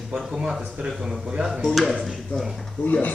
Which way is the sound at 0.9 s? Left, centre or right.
Centre.